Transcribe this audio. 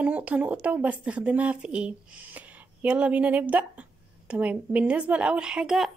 نقطة نقطة وبستخدمها في إيه. يلا بينا نبدأ. تمام. بالنسبة لأول حاجة.